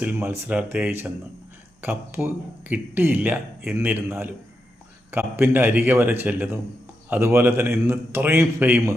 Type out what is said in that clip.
മത്സരാർത്ഥിയായി ചെന്ന് കപ്പ് കിട്ടിയില്ല എന്നിരുന്നാലും കപ്പിന്റെ അരികെ വരെ ചെല്ലതും അതുപോലെ തന്നെ ഇന്ന് ഇത്രയും ഫെയിം.